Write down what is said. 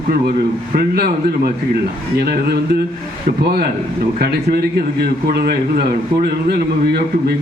ஒரு ஃப்ரெண்டாக வந்து நம்ம வச்சுக்கிடலாம். ஏன்னா இது வந்து போகாது. நம்ம கடைசி வரைக்கும் அதுக்கு கூட தான் இருந்தால், கூட இருந்தால் நம்ம we have to make.